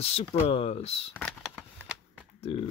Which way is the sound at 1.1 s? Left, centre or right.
Centre.